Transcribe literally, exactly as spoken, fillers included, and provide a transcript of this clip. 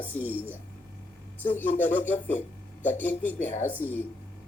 C เนี่ย ซึ่ง indirect effect จาก X วิ่งไปหา C.